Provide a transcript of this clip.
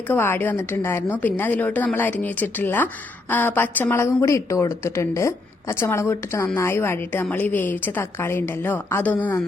വാടി വന്നിട്ടുണ്ടായിരുന്നു. പിന്നെ അതിലോട്ട് നമ്മൾ അരിഞ്ഞു വെച്ചിട്ടുള്ള പച്ചമുളകും കൂടി ഇട്ട് കൊടുത്തിട്ടുണ്ട്. പച്ചമുളകും ഇട്ടിട്ട് നന്നായി വാടിയിട്ട് നമ്മൾ ഈ വേവിച്ച തക്കാളി ഉണ്ടല്ലോ അതൊന്ന്.